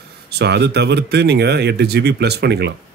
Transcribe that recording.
So அது தவிர்த்து நீங்கள் 8 GB plus பண்ணிக்கலாம்.